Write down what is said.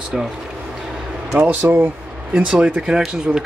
Stuff. Also insulate the connections with a